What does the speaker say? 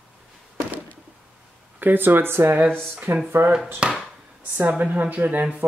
Okay, so it says convert 740.